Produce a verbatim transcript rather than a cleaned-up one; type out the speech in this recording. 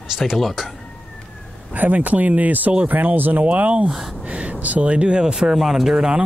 Let's take a look. I haven't cleaned these solar panels in a while, so they do have a fair amount of dirt on them.